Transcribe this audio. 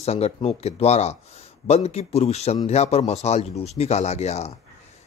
संगठनों के द्वारा बंद की पूर्व संध्या पर मशाल जुलूस निकाला गया।